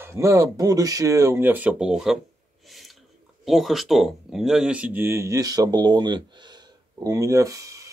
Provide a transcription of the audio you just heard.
На будущее у меня все плохо. Плохо что? У меня есть идеи, есть шаблоны. У меня.